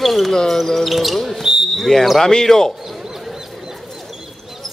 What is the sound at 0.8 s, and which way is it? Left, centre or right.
Speech, centre.